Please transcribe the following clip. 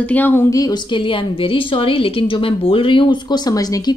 गलतियां होंगी उसके लिए I am very sorry, लेकिन जो मैं बोल रही हूँ उसको समझने की।